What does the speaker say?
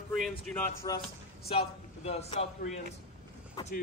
Koreans do not trust the South Koreans to.